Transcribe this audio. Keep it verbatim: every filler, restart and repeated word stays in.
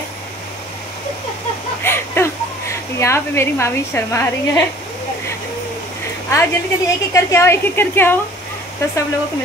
तो यहाँ पे मेरी मामी शर्मा रही है। आओ जल्दी जल्दी एक एक करके आओ, एक एक करके आओ। तो सब लोगों को।